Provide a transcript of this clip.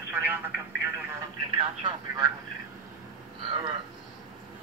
It's ready on the computer to load up the account, sir. I'll be right with you. All right.